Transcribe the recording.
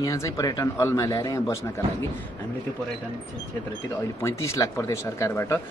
यहाँ चाहिँ पर्यटन अल्मा ल्याएर यहाँ बस्नका लागि हामीले त्यो पर्यटन क्षेत्रतिर अहिले 35 लाख प्रदेश सरकारबाट।